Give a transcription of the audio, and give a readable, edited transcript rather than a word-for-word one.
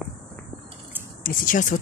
И сейчас вот.